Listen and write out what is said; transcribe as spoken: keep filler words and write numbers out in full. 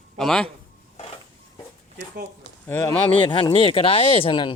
เอามา เจ็ดโปก เออเอามามีดหั่นมีดก็ได้ฉะนั้น.